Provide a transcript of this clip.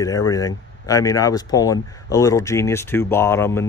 Everything. I mean, I was pulling a little Genius 2 bottom and